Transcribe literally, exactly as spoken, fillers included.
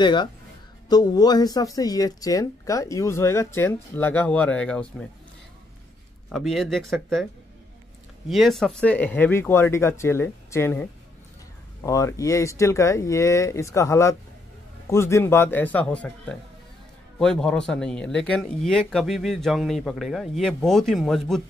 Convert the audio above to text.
देगा, तो वो हिसाब से ये चेन का यूज होएगा, चेन लगा हुआ रहेगा उसमें। अब ये देख सकते हैं, ये सबसे हैवी क्वालिटी का चेन है, चेन है और ये स्टील का है। ये इसका हालात कुछ दिन बाद ऐसा हो सकता है, कोई भरोसा नहीं है, लेकिन ये कभी भी जंग नहीं पकड़ेगा। ये बहुत ही मजबूत।